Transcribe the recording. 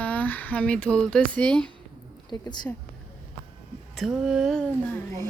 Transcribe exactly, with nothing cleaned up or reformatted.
আমি ধলতেছি, ঠিক আছে, দোলনায়।